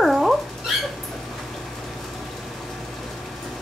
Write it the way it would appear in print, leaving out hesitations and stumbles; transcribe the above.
Girl.